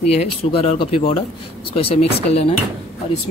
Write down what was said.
ये है शुगर और कॉफ़ी पाउडर, इसको ऐसे मिक्स कर लेना है। और इसमें।